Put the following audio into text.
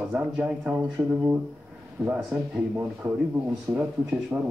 تازه جنگ تمام شده بود و اصلا پیمانکاری به اون صورت تو کشور.